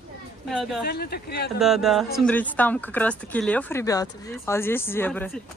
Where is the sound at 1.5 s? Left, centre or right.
Centre.